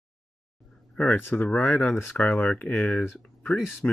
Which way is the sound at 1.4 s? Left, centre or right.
Centre.